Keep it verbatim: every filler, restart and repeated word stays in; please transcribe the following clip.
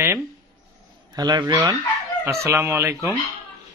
Hello everyone, আসসালামু আলাইকুম।